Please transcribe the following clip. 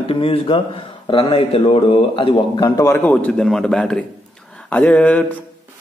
కంటిన్యూస్గా రన్ అయితే లోడు అది ఒక గంట వరకు వచ్చింది అనమాట బ్యాటరీ. అదే.